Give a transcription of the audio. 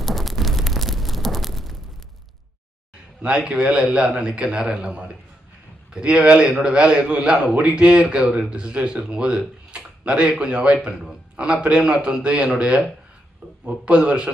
நாய்க்கு வேலை இல்லை, ஆனால் நிற்க நேரம் இல்லை மாதிரி. பெரிய வேலை, என்னோடய வேலை எதுவும் இல்லை, ஆனால் ஓடிக்கிட்டே இருக்க ஒரு சுச்சுவேஷன் இருக்கும்போது நிறைய கொஞ்சம் அவாய்ட் பண்ணிவிடுவேன். ஆனால் பிரேம்நாத் வந்து என்னுடைய 30 வருஷ.